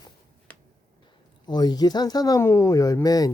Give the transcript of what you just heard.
이게 산사나무 열매.